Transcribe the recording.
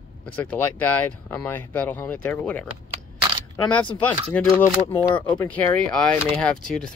Looks like the light died on my battle helmet there, but whatever. But I'm gonna have some fun. So I'm gonna do a little bit more open carry. I may have 2 to